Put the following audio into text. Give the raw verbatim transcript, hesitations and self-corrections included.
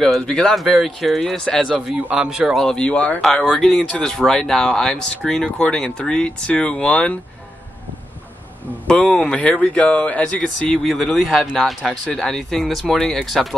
Goes, because I'm very curious, as of you, I'm sure all of you are. All right, we're getting into this right now. I'm screen recording in three, two, one. Boom, here we go. As you can see, we literally have not texted anything this morning except